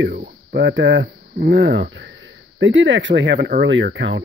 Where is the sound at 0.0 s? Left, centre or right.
Right.